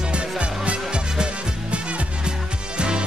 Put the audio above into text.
Son message. Parfait.